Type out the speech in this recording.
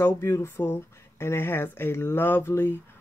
So beautiful, and it has a lovely